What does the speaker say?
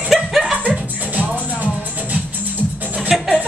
Oh no.